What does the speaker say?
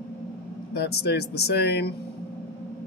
That stays the same.